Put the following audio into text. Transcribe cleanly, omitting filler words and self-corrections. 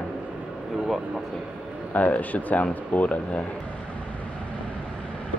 Little what? Can't see. It should say on this board over here.